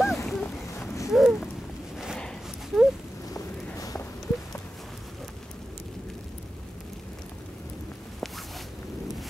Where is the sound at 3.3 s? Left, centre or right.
Left.